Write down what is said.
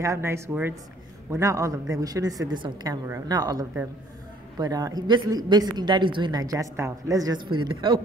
Have nice words. Well, not all of them. We shouldn't say this on camera. Not all of them. But basically, Daddy's doing Naija style. Let's just put it that